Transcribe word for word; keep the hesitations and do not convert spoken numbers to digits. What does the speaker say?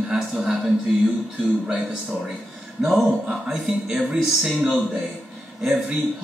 Has to happen to you to write a story. No, I I think every single day, every